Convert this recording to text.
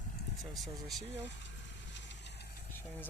Це все засіяв. Ще він.